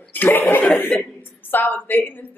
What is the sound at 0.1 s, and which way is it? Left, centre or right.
Chuckle, left.